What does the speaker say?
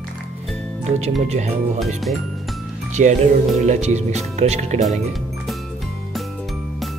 2 चम्मच जो है वो हम इसमें चेडर और मोज़रेला चीज़ मिक्स क्रश करके डालेंगे।